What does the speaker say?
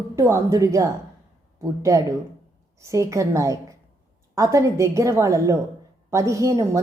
పుట్టు అంధుడిగా పుట్టాడు శేఖర్ నాయక్. అతని దగ్గర వాళ్ళల్లో 15 మంది.